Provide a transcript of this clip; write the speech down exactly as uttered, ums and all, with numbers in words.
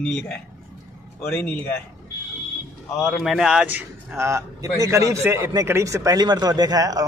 नील गाय और ही नील गाय। और मैंने आज आ, इतने करीब से इतने करीब से पहली मरतबा देखा है। और।